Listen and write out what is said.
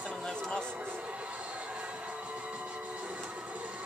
In those muscles.